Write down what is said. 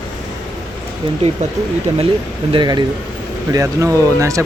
8:20 ಈ ಟೈಮಲ್ಲಿ ಬಂದಿರೋ ಗಾಡಿ ಇದು. ನೋಡಿ, ಅದನ್ನು ನಾನ್ ಸ್ಟಾಪ್.